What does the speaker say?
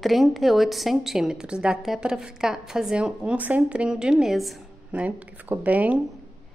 38 centímetros. Dá até para fazer um centrinho de mesa, né? Porque ficou bem.